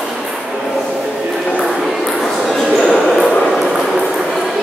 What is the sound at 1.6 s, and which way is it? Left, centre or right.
Ping, centre.